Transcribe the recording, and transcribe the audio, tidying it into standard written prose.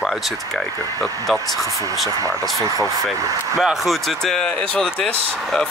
Uit zit te kijken. Dat gevoel, zeg maar. Dat vind ik gewoon vervelend. Maar ja, goed, het is wat het is.